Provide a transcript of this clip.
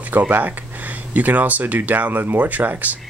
Go back. You can also do download more tracks.